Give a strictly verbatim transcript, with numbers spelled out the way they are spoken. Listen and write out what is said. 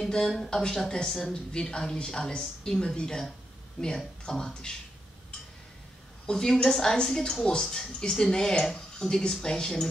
Aber stattdessen wird eigentlich alles immer wieder mehr dramatisch. Und Violas einziger Trost ist die Nähe und die Gespräche mit.